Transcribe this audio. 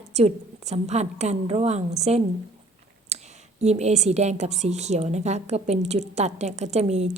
จุดสัมผัสกันระหว่างเส้น EMA สีแดงกับสีเขียวนะคะ ก็เป็นจุดตัดเนี่ยก็จะมี